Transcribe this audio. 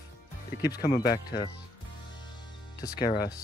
It keeps coming back to scare us.